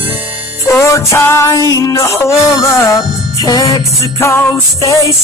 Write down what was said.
For trying to hold up Texaco Station.